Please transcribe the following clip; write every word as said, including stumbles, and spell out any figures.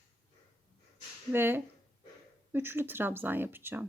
Ve üçlü trabzan yapacağım.